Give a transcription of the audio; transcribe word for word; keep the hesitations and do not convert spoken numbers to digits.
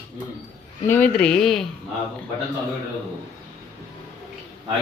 ನೀವಿದ್ರಿ? Button ಚಾಲೂ ಇಟ್ಟಿರೋದು.